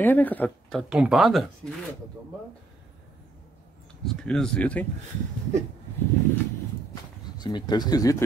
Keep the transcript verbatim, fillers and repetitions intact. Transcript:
É, né, cara? Tá, tá tombada? Sim, ela tá tombada. Esquisito, hein? Cemitério esquisito.